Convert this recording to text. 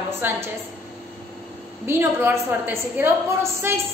Sánchez. Vino a probar suerte, se quedó por 6